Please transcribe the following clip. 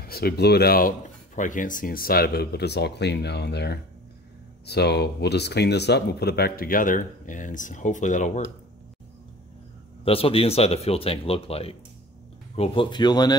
So we blew it out. Probably can't see inside of it, but it's all clean now in there. So we'll just clean this up and we'll put it back together, and hopefully that'll work. That's what the inside of the fuel tank looked like. We'll put fuel in it.